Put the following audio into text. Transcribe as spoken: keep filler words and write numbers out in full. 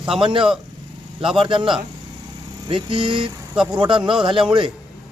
सामान्य लाभार्थ्यांना रेतीचा पुरवठा न झाल्यामुळे.